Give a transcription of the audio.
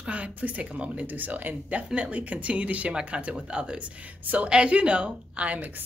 Please take a moment and do so, and definitely continue to share my content with others. So as you know, I'm excited.